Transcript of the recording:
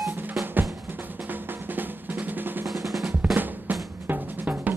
(no speech)